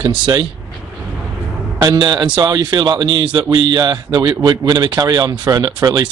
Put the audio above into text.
Can see. And so, how you feel about the news that we're going to be carry on for at least